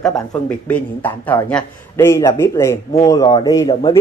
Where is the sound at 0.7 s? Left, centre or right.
Centre.